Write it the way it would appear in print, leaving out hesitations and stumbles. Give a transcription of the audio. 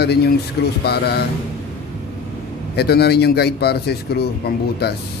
Rin yung screws para, ito na rin yung guide para sa screw pambutas.